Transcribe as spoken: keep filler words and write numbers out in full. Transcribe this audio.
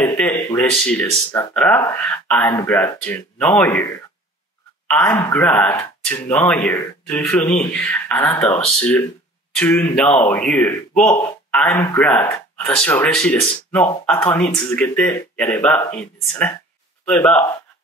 えて嬉しいです。だったら、I'm glad to know you. I'm glad to know you というふうに、あなたを知る to know you を I'm glad 私は嬉しいですの後に続けてやればいいんですよね。例えば、